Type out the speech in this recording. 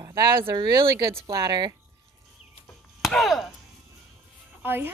That was a really good splatter. Oh, yeah.